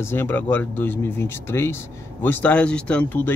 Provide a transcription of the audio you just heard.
Dezembro agora de 2023. Vou estar registrando tudo aí.